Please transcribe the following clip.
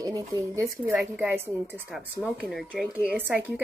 Anything. This can be like you guys need to stop smoking or drinking. It's like you